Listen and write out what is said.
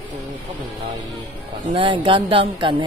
多分ないかな。ない、ガンダムかね。